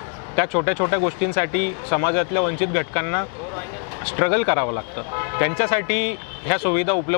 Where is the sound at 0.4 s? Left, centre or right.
Left.